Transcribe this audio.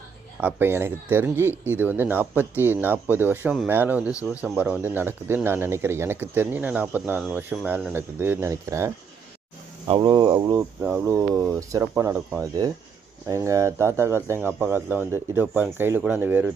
அப்போ எனக்கு தெரிஞ்சு இது வந்து 40 வருஷம் மேலே வந்து சூரசம்ஹாரம் வந்து நடக்குதுன்னு நான் நினைக்கிறேன். எனக்கு தெரிஞ்சு நான் 44 வருஷம் மேலே நடக்குதுன்னு நினைக்கிறேன். அவ்வளோ அவ்வளோ அவ்வளோ சிறப்பாக நடக்கும் அது. எங்கள் தாத்தா காலத்தில், எங்கள் அப்பா காலத்தில் வந்து இதோ பாருங்க, கையில் கூட அந்த வேர்வை.